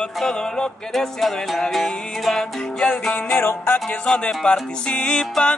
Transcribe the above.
Todo lo que he deseado en la vida y el dinero aquí es donde participa.